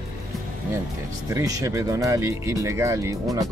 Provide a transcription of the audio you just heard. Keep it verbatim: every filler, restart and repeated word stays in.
Niente, strisce pedonali illegali, una.